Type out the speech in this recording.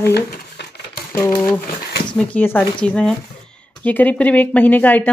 है ये, तो इसमें की ये सारी चीज़ें हैं। ये करीब करीब एक महीने का आइटम।